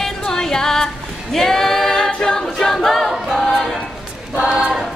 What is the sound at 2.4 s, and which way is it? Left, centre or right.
A capella, centre.